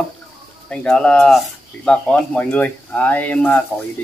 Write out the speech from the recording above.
Thành ra là quý bà con mọi người ai mà có ý định.